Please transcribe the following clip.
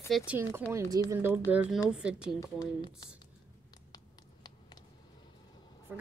15 coins, even though there's no 15 coins.